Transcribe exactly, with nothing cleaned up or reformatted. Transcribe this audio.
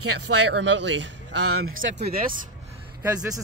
Can't fly it remotely, um, except through this, because this is